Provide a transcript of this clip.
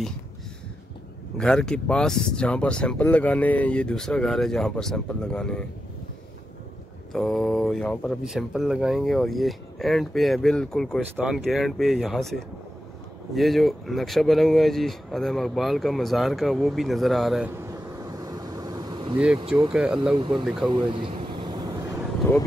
घर के पास जहाँ पर सैंपल लगाने हैं, ये दूसरा घर है जहाँ पर सैंपल लगाने हैं। तो यहाँ पर अभी सैंपल लगाएंगे और ये एंड पे है, बिल्कुल कोहिस्तान के एंड पे। यहाँ से ये जो नक्शा बना हुआ है जी अल्लामा इकबाल का मज़ार का, वो भी नज़र आ रहा है। ये एक चौक है, अल्लाह ऊपर लिखा हुआ है जी। तो अभी।